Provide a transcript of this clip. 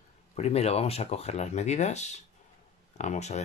Primero vamos a coger las medidas. Vamos a